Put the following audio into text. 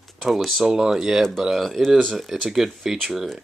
Totally sold on it yet, but it's a good feature.